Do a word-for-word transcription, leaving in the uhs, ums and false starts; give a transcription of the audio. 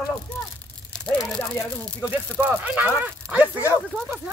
এই আমি আর মুক্তি দেখছো তো? দেখছো?